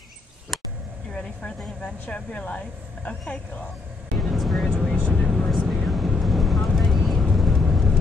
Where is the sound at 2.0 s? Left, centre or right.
Centre.